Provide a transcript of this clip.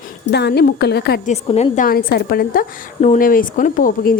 దాన్ని ముక్కలుగా కట్ చేసుకున్నాను. దానికి సరిపడంత నూనె వేసుకొని పోపు గింజ.